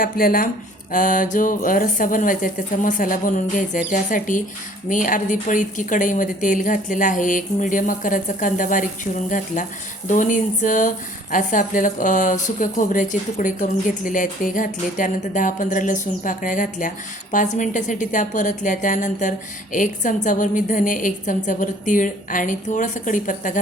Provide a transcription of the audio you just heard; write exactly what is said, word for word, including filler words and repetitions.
आपल्याला जो रस्सा बनवायचा आहे त्याचा मसाला बनवून घ्यायचा आहे. त्यासाठी मी अर्धी पळी इतकी कढईमध्ये तेल घातलेलं आहे. एक मीडियम आकाराचा कांदा बारीक चिरून घातला. दोन इंच असं आपल्याला सुक्या खोबऱ्याचे तुकडे करून घेतलेले आहेत ते घातले. त्यानंतर दहा पंधरा लसूण पाकळ्या घातल्या. पाच मिनटासाठी त्या परतल्या. त्यानंतर एक चमचाभर मी धने, एक चमचाभर तीळ आणि थोडासा कढीपत्ता घातला.